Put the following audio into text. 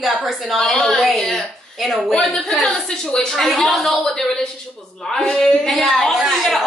That person on in a way. Yeah. In a way. Or it depends on the situation. You don't know what their relationship was like. And then also you gotta